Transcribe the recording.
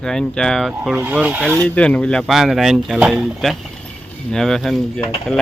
આઈને થોડું બોરું કરી લીધું ને ઓલા પાંદડા આઈને લઈ લીધા ને હવે છે ને.